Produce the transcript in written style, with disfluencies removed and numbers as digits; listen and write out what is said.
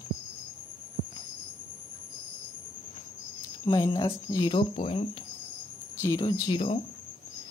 Minus 0.00।